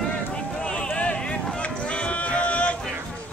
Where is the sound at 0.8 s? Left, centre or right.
Left.